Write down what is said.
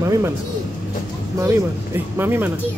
Mami mana? Mami mana? Mami mana?